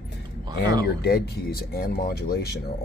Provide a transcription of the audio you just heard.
Wow. And your dead keys and modulation are